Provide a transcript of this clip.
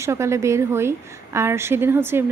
সকালে বের হই। আর সেদিন হচ্ছে।